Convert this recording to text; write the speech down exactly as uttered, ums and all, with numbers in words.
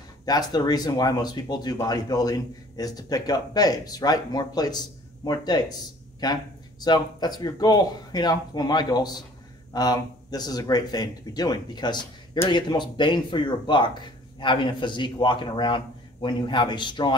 That's the reason why most people do bodybuilding, is to pick up babes, right? More plates, more dates, okay? So that's your goal, you know, it's one of my goals. Um, this is a great thing to be doing because you're gonna get the most bang for your buck having a physique walking around when you have a strong